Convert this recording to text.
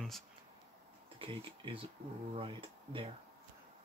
The cake is right there.